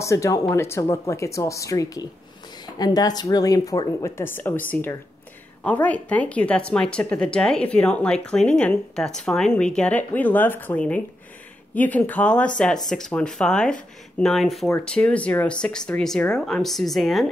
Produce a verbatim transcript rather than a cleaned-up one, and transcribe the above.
Also don't want it to look like it's all streaky. And that's really important with this O-Cedar. All right, thank you. That's my tip of the day. If you don't like cleaning, and that's fine, we get it. We love cleaning. You can call us at six one five, nine four two, zero six three zero. I'm Suzanne.